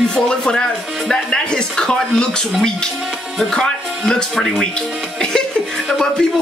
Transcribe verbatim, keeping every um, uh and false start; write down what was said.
Falling for that. That that his card looks weak. The card looks pretty weak. But people.